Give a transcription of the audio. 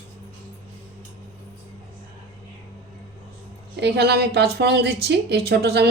এখানে আমি পাঁচফোড়ন দিচ্ছি, এই ছোটো চামচ।